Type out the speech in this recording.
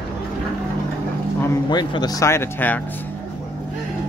I'm waiting for the side attacks.